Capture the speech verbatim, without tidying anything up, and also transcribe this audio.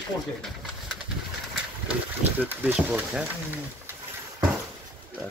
Полка ekan. Yetmish to'rt besh polka.